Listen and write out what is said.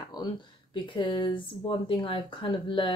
Because one thing I've kind of learned.